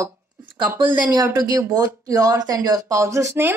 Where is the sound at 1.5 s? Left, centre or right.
Right.